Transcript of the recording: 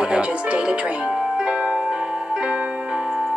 Edges data drain.